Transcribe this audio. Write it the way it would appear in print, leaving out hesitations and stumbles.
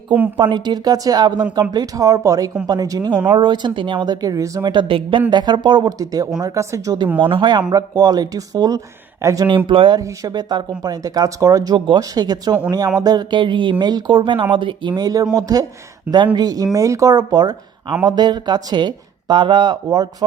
কোম্পানিটির কাছে আবেদন কমপ্লিট হওয়ার পর এই কোম্পানির যিনি ওনার রয়েছেন তিনি আমাদেরকে রিজুমেটা দেখবেন। দেখার পরবর্তীতে ওনার কাছে যদি মনে হয় আমরা কোয়ালিটি ফুল একজন এমপ্লয়ার হিসেবে তার কোম্পানিতে কাজ করার যোগ্য, সেক্ষেত্রে উনি আমাদেরকে রি ইমেইল করবেন আমাদের ইমেইলের মধ্যে। দেন রি ইমেইল করার পর আমাদের কাছে তারা ওয়ার্ক।